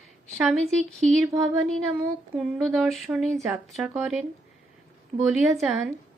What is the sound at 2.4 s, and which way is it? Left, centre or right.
Speech, centre.